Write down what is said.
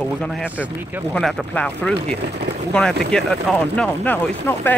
We're gonna have to plow through here. We're gonna have to get. Oh no, no, it's not bad.